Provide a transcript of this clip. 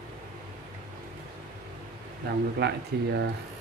Đảo ngược lại thì.